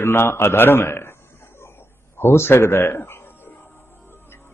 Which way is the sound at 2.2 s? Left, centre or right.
Left.